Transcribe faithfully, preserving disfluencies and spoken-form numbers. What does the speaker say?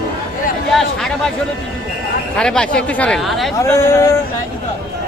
সাড়ে বাইশ হলে। সাড়ে বাইশ, একটু সরেন।